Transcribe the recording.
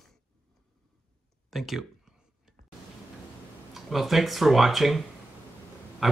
Thank you. Well, thanks for watching. I